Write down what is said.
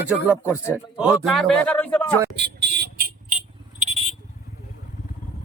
কার্যকলাপ করছে। বহুত ধন্যবাদ।